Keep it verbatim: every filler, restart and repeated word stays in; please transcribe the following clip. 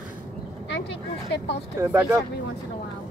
And taking spitballs to the face Back up. every once in a while.